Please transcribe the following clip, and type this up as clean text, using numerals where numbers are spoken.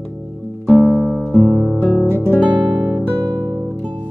(no speech)